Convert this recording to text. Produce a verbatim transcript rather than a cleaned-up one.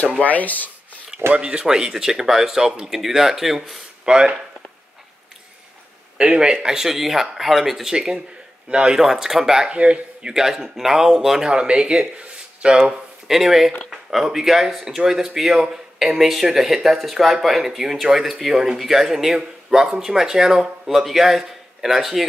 Some rice, or if you just want to eat the chicken by yourself, you can do that too. But anyway, I showed you how, how to make the chicken. Now you don't have to come back here. You guys now learn how to make it. So anyway, I hope you guys enjoyed this video, and make sure to hit that subscribe button if you enjoyed this video. And if you guys are new, welcome to my channel. Love you guys, and I see you.